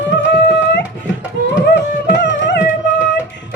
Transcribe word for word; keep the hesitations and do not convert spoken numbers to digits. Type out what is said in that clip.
অ আমাৰ মন।